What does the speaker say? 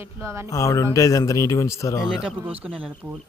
ఆవిడ ఉంటే ఎంత నీట్గా ఉంచుతారు. వెళ్ళేటప్పుడు కోసుకుని వెళ్ళాలి పూలు.